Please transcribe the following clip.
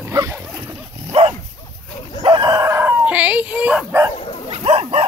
Hej, hej.